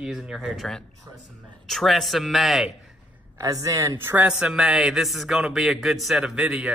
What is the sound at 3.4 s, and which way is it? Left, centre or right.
Speech, right.